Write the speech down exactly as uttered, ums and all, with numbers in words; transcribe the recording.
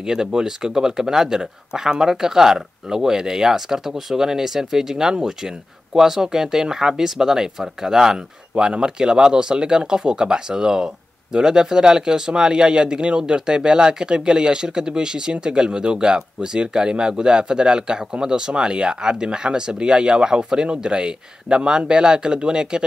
Saldhigyada booliska gobolka Banaadir waxaa mararka qaar lagu eedeeyaa askarta ku sugan inaysan feejignaan muujin, kuwaasoo keentay in maxaabiis badan ay farkadaan. Waana markii labaad oo saldhigan qof uu ka baxsado. Dowladda federaalk ee Soomaaliya ayaa digniin u dirtay beelaha ka qaybgelaya shirka dib u heshiisiinta Galmudug. Wasiirka arrimaha gudaha federaalka xukuumadda Soomaaliya Cabdi Maxamed Sabriye ayaa waxa uu fariin u diray dhammaan beelaha kala duwan ee ka.